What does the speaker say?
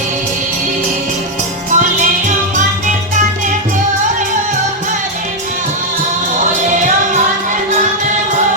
مولیو من تن ہویو ہرنا۔ مولیو من تن۔